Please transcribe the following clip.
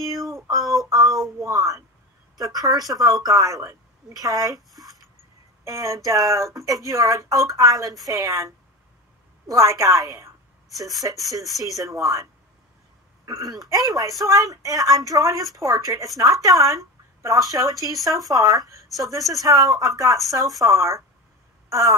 WOO1, The Curse of Oak Island, okay? And if you're an Oak Island fan, like I am, since season 1. Anyway, so I'm drawing his portrait. It's not done, but I'll show it to you so far. So this is how I've got so far.